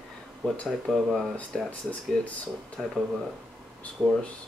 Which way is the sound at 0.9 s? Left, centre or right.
Centre.